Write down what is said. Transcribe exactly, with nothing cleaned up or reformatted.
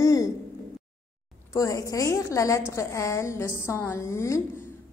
L. Pour écrire la lettre L, le son L.